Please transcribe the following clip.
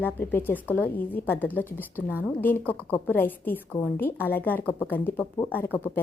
ఎలా ప్రిపేర్ చేసుకోవాలో ఈజీ పద్ధతిలో చూపిస్తున్నాను. దీనికి ఒక కప్పు రైస్ తీసుకోండి. అలాగే అరకప్పు కందిపప్పు, అరకప్పు.